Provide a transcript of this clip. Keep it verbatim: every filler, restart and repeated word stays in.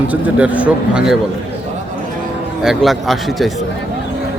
শুনছেন যে দেড়শো ভাঙে বলে, এক লাখ আশি চাইছে।